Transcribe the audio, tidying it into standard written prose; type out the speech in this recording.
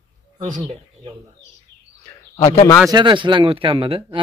Mana shunday, akajonlar. Aka, mana shu yerdan shlang o'tganmidi?